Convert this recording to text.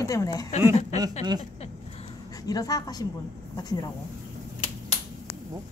때문에. 이런 사악하신 분 같으니라고. 뭐?